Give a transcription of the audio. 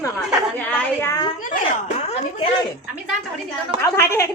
আমি যাম, তহঁতি নিজৰ। আৰু ভাইটি।